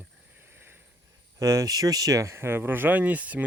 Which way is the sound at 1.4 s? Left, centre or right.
Right.